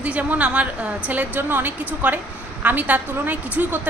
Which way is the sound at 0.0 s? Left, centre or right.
Centre.